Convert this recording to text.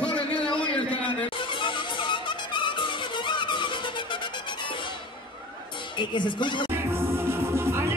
El día de hoy el Y que se escucha.